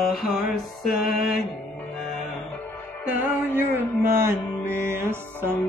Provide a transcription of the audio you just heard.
Heart say now. Now you remind me of something.